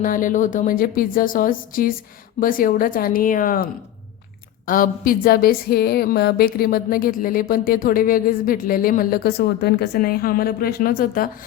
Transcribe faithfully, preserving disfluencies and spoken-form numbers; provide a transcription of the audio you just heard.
आलेलं होतं, म्हणजे पिझ्झा सॉस, चीज, बस एवढंच. आणि पिझ्झा बेस हे म बेकरीमधनं घेतलेले, पण ते थोडे वेगळेच भेटलेले. म्हणलं कसं होतं आणि कसं नाही, हा मला प्रश्नच होता.